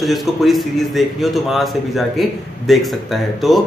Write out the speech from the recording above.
तो जिसको पूरी सीरीज देखनी हो तो वहां से भी जाके देख सकता है। तो।